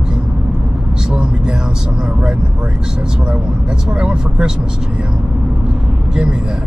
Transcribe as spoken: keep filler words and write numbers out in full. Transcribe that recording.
Slowing me down so I'm not riding the brakes. That's what I want. That's what I want for Christmas, G M. Give me that.